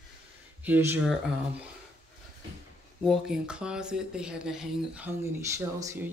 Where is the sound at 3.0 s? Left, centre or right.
Centre.